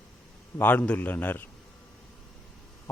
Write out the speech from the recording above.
வாழ்ந்துள்ளனர்.